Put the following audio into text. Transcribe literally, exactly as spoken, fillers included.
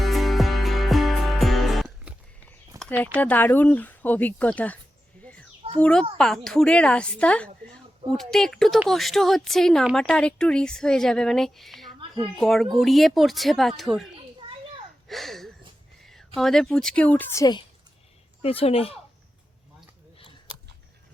একটা দারুণ অভিজ্ঞতা, পুরো পাথুরে রাস্তা, উঠতে একটু তো কষ্ট হচ্ছেই, নামাটা আর একটু রিস্ক হয়ে যাবে, মানে গড়গড়িয়ে পড়ছে পাথর। আমাদের পুচকে উঠছে পেছনে।